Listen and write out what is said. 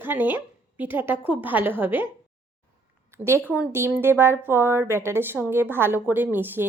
এখানে পিঠাটা খুব ভালো হবে। দেখুন, ডিম দেবার পর ব্যাটারের সঙ্গে ভালো করে মিশিয়ে।